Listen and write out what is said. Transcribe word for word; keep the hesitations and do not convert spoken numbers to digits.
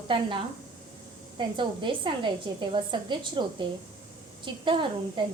त्यांना त्यांचा उपदेश सांगायचे तेव्हा सगळेच श्रोते चित्त हरून.